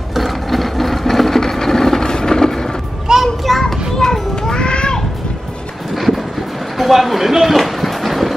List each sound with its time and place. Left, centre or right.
0.1 s wood: centre
3.1 s a sound: right
3.4 s children playing: centre
4.0 s children playing: centre
5.9 s vehicle: centre
6.8 s a sound: centre